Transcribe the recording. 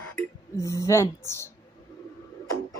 Vent.